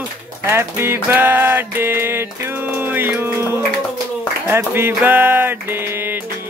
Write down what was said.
Happy birthday to you, happy birthday.